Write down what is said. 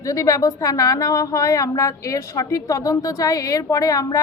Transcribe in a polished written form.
যদি ব্যবস্থা না নেওয়া হয়, আমরা এর সঠিক তদন্ত চাই। এরপরে আমরা।